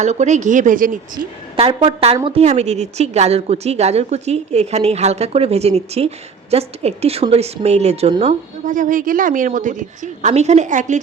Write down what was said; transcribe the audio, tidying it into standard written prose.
ভালো করে ঘিয়ে ভেজে নিচ্ছি। তারপর তার মধ্যেই আমি দিয়ে দিচ্ছি গাজর কুচি। গাজর কুচি এখানে হালকা করে ভেজে নিচ্ছি, জাস্ট একটি সুন্দর স্মেলের জন্য। ভাজা হয়ে গেলে আমি এর মধ্যে দিচ্ছি, আমি এখানে 1 লিটার।